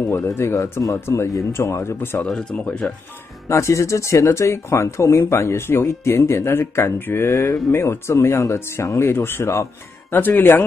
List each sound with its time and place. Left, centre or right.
0.6 s speech: left
1.0 s speech: left
2.2 s speech: centre
3.4 s speech: left
7.2 s speech: left
8.5 s speech: left
10.1 s speech: left